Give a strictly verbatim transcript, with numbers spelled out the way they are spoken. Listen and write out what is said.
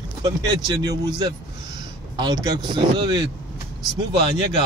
Ko neće ni ovu zef. Ali kako se zove, smuva njega.